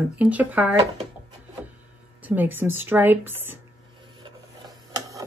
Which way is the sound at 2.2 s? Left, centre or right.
Centre.